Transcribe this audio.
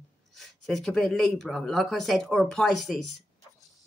So this could be a Libra, like I said, or a Pisces.